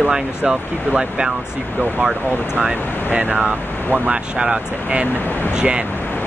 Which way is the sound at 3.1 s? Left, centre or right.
Right.